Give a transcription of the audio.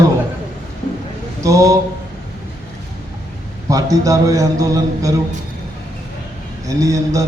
તો પાટીદારોએ આંદોલન કર્યું, એની અંદર.